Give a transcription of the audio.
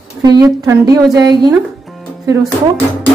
फिर ये ठंडी हो जाएगी ना, फिर उसको।